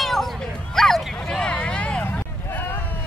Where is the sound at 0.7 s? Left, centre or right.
Centre.